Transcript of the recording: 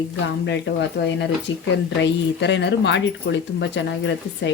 Egg omelette ಅಥವಾ ಏನಾದ್ರು chicken dry ಈ ಥರ ಏನಾದ್ರು ಮಾಡಿಟ್ಕೊಳ್ಳಿ, ತುಂಬ ಚೆನ್ನಾಗಿರುತ್ತೆ.